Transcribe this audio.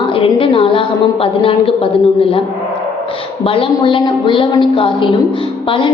2 நாளாகமம் 14:11 பலம் உள்ளவனுக்காகிலும் பலன்.